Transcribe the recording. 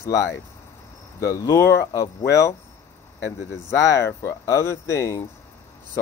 Life, the lure of wealth and the desire for other things.